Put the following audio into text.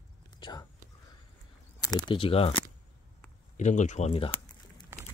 자, 멧돼지가 이런 걸 좋아합니다.